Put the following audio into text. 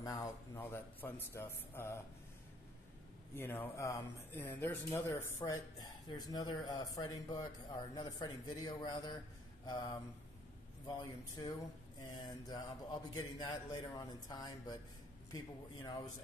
Out and all that fun stuff. You know, and there's another fretting book, or another fretting video rather, volume 2, and I'll be getting that later on in time. But people, you know, I was